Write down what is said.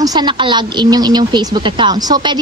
Saan naka-login yung inyong Facebook account. So, pwede